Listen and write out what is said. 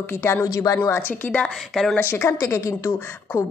কীটাণু জীবাণু আছে কি না, কেননা সেখান থেকে কিন্তু খুব।